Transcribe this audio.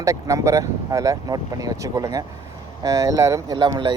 Contact நம்பரை அதில் note பண்ணி வச்சுக்கொள்ளுங்க. எல்லோரும் எல்லாம் உள்ள.